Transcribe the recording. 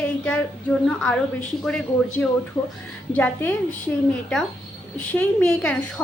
এইটার জন্য আরও বেশি করে গর্জে ওঠো, যাতে সেই মেয়েটা, সেই মেয়ে কেন।